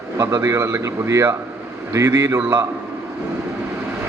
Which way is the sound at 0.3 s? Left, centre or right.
Right.